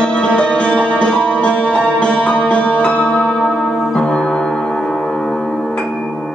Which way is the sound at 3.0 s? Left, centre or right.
Left.